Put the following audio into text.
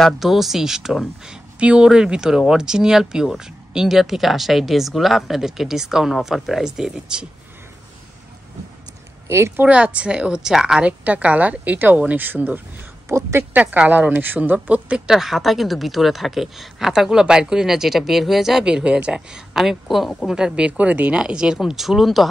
Zardozi stone, পিওরের ভিতরে, original pure, India থেকে আসা এই ড্রেসগুলো আপনাদেরকে discount offer price দিয়ে দিচ্ছি। এরপরে আছে হচ্ছে আরেকটা কালার, এটাও অনেক সুন্দর। প্রত্যেকটা কালার অনেক সুন্দর, প্রত্যেকটার হাতা কিন্তু ভিতরে থাকে, হাতাগুলো বাইর করি না, যেটা বের হয়ে যায় বের হয়ে যায়, আমি কোনোটার বের করে দিই না। এই যে এরকম ঝুলন্ত।